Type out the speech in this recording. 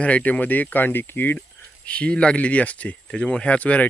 व्हरायटीमध्ये कांडी कीड ही लागलेली असते, त्याच्यामुळे ह्याच व्हरायटी.